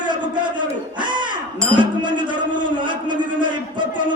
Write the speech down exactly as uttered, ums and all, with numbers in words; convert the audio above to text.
ಬುಕ್ಕಾದೇವಿ. ನಾಲ್ಕು ಮಂದಿ ಧರ್ಮರು, ನಾಲ್ಕು ಮಂದಿದಿಂದ ಇಪ್ಪತ್ತೊಂದು.